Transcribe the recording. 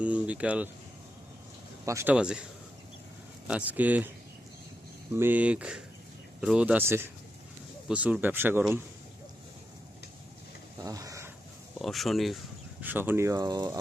বিকাল 5টা বাজে। আজকে মেঘ রোদ আছে, প্রচুর ব্যবসা গরম, অসহনীয় সহনীয়।